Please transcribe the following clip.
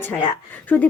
ছায়া। শুধু।